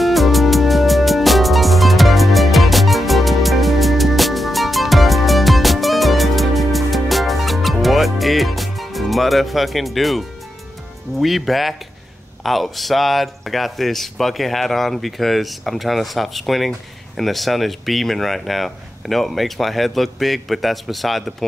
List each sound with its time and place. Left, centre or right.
0.0 s music: centre
11.1 s speech: centre